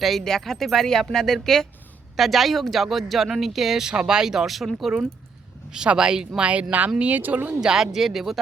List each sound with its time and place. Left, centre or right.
0.0 s speech: centre
5.7 s speech: centre
6.5 s speech: right
7.6 s speech: centre